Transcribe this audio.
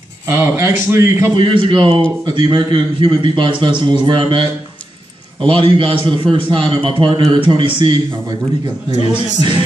Actually, a couple years ago at the American Human Beatbox Festival is where I met a lot of you guys for the first time, and my partner, Tony C. I'm like, where'd he go? There he is.